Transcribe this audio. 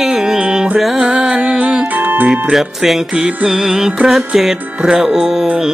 งรัน รีบรับแสงทิพย์พระเจ็ดพระองค์